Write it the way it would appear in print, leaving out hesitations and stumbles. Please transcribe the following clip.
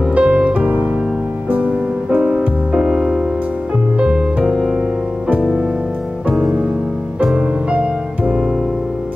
(no speech)